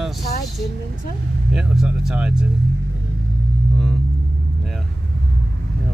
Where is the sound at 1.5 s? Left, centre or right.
Centre.